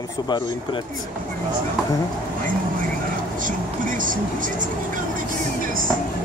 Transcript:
Subaru Impreza.